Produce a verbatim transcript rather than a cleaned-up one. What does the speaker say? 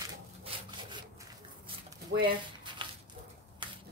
with